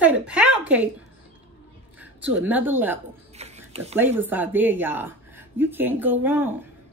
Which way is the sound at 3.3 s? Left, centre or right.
Right.